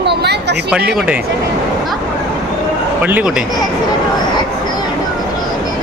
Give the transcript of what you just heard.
ही पडली कुठे? पडली कुठे?